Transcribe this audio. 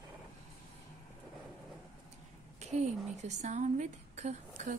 K makes a sound with K, K.